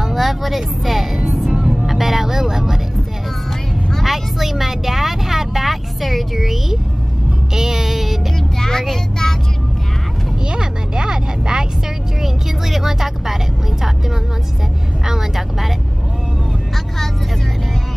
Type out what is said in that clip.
I love what it says. I bet I will love what it says. Actually, my dad had back surgery, and your dad did that? Your dad? Yeah, my dad had back surgery, and Kinsley didn't want to talk about it. When we talked to him on the phone, she said, I don't want to talk about it. I caused the surgery.